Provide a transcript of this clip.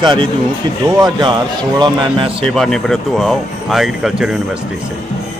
जानकारी दूं कि 2016 में मैं सेवानिवृत्त हुआ हूँ एग्रीकल्चर यूनिवर्सिटी से।